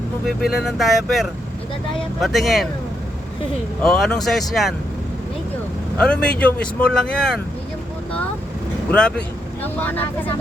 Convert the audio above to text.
Mo bibili ng diaper. Nagda-diaper. Patingin. O, anong size yan? Medium. Ano medium? Small lang yan. Medium po to. Grabe. Napakanap sa